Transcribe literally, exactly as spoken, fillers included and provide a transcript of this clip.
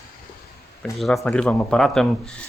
Także raz nagrywam aparatem.